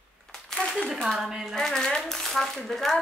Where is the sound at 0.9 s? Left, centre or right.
Centre.